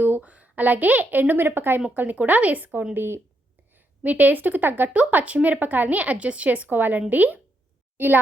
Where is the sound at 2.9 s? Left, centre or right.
Right.